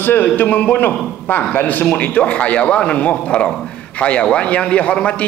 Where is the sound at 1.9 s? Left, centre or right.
Left.